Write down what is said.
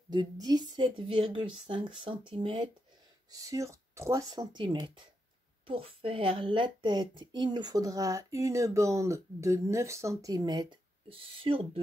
de 17,5 cm sur 3 cm. Pour faire la tête, il nous faudra une bande de 9 cm sur 2.